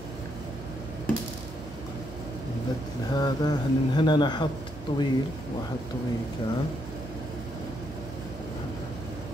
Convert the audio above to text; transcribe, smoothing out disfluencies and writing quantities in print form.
نبدل هذا. هنا أنا أحط طويل، واحد طويل كان.